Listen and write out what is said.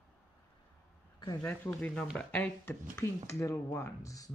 Okay, that will be number 8, the pink little ones.